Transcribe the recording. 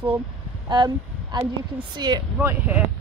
And you can see it right here.